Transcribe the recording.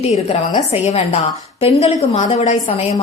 இருக்கிறவங்க செய்ய வேண்டாம். பெண்களுக்கு மாதவிடாய் சமயமா.